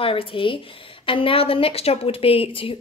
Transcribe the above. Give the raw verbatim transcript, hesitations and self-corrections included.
entirety. And now the next job would be to